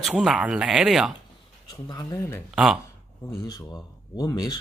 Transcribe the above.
从哪儿来的呀？从哪来的？啊！我跟你说，我没事。